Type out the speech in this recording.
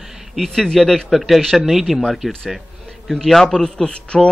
इससे ज़्यादा एक्सपेक्टेशन नहीं थी मार्केट से, क्योंकि यहाँ पर उसको स्ट्रॉन्ग।